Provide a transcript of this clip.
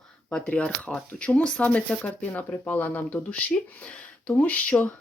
патріархату. Чому саме ця картина припала нам до душі? Тому що